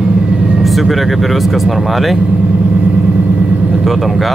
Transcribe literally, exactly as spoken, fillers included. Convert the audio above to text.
Užsikuria kaip ir viskas normaliai. Duodam gazą.